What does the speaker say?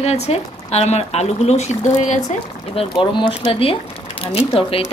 গেছে আর আমার আলুগুলোও সিদ্ধ হয়ে গেছে। এবার গরম মশলা দিয়ে আমি তরকারিটা।